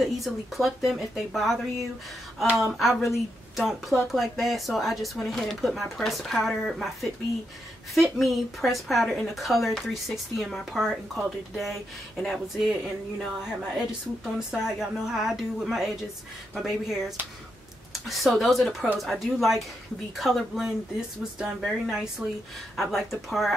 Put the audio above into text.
Easily pluck them if they bother you. I really don't pluck like that, so I just went ahead and put my pressed powder, my FitMe pressed powder in the color 360 in my part and called it a day, and that was it. And you know, I had my edges swooped on the side. Y'all know how I do with my edges, my baby hairs. So those are the pros. I do like the color blend. This was done very nicely. I like the part.